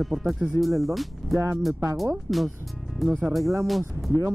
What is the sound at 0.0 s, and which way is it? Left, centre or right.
Speech, centre.